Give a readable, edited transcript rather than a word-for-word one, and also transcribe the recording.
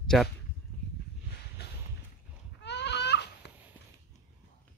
Chặt.